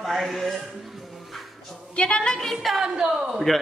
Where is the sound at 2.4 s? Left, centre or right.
Centre.